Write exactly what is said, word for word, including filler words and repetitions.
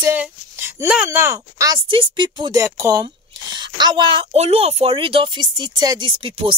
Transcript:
Say now now as these people dey come, our Olu of Warri don fit still tell these people.